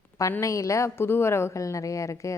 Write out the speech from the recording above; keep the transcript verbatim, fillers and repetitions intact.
பண்ணையில் புது வரவுகள் நிறையா இருக்குது.